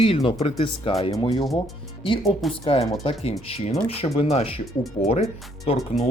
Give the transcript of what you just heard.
Сильно притискаємо його і опускаємо таким чином, щоб наші упори торкнулися.